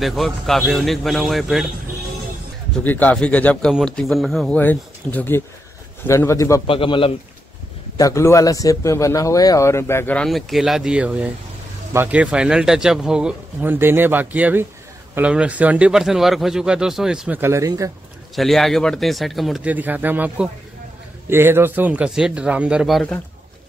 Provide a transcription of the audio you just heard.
देखो काफी यूनिक बना हुआ है पेड़, जो कि काफी गजब का मूर्ति बना हुआ है, जो कि गणपति बप्पा का मतलब टकलू वाला शेप में बना हुआ है और बैकग्राउंड में केला दिए हुए हैं। बाकी फाइनल टचअप हो देने बाकी है अभी, मतलब 70% वर्क हो चुका है दोस्तों इसमें कलरिंग का। चलिए आगे बढ़ते हैं, साइड का मूर्ति दिखाते हैं हम आपको। ये है दोस्तों उनका सेट राम दरबार का।